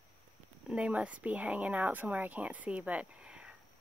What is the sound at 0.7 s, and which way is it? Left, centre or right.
Speech, right.